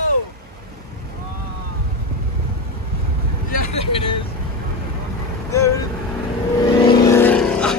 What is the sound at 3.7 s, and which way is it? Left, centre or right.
Vehicle, centre.